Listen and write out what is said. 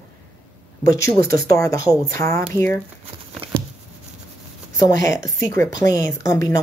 But you was the star the whole time here. Someone had secret plans unbeknownst.